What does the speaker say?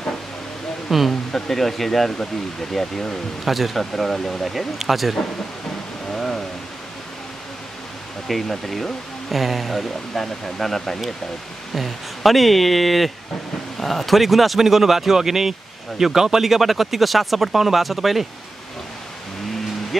70-80 हजार कति भेटिएको थियो। हजुर। 17वटा ल्याउँदाखेरि। हजुर। त्यही मात्रै हो। ए। अरू अब दाना पानी यताउति। ए, अनि थोरै गुनासो पनि गर्नुभएको थियो अघि नै, यो गाउँपालिकाबाट कतिको साथ सपोर्ट पाउनु भएको छ तपाईँले? जे।